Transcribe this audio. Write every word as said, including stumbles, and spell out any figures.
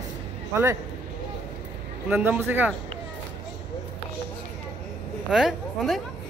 Vale. ¿Dónde andamos, hija? ¿Eh? ¿Dónde?